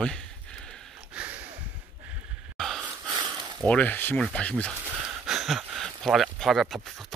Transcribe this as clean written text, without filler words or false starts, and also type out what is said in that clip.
올해 심을 밭입니다. 바다.